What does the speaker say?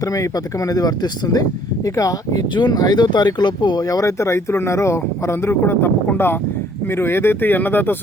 మాత్రమే ఈ పథకం అనేది వర్తిస్తుంది. ఇక ఈ జూన్ 5వ తారీఖు లోపు ఎవరైతే రైతులు ఉన్నారో వారందరూ కూడా తప్పకుండా మీరు ఏదైతే అన్నదాత.